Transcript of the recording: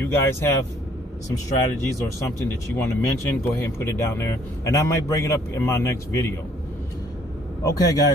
You guys have some strategies or something that you want to mention, go ahead and put it down there, and I might bring it up in my next video. Okay, guys.